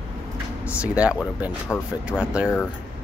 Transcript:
See, that would have been perfect right there.